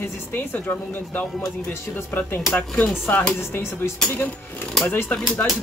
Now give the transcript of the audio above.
Resistência, Jormungand dá algumas investidas para tentar cansar a resistência do Spriggan, mas a estabilidade